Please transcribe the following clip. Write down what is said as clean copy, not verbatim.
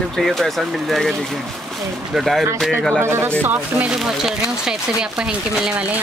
चाहिए तो ऐसा मिल जाएगा। देखिए जो 2.5 रुपये एक अलग अलग सॉफ्ट में जो बहुत चल रहे हैं उस टाइप से भी आपको हैंकी मिलने वाले हैं।